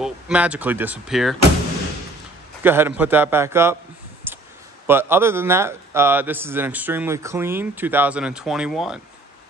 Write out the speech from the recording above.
Will magically disappear. Go ahead and put that back up. But other than that, this is an extremely clean 2021.